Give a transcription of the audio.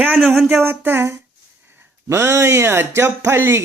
나는 혼자 왔다. 뭐야, 쪽팔리게.